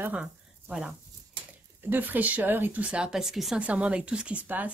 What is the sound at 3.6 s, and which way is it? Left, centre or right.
Speech, right.